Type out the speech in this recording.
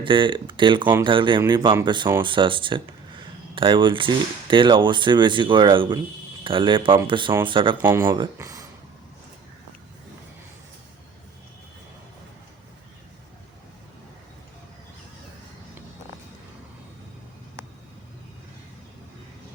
তেল কম থাকলে এমনি পাম্পের সমস্যা আসছে, তাই বলছি তেল অবশ্যই বেশি করে রাখবেন, তাহলে পাম্পের সমস্যাটা কম হবে।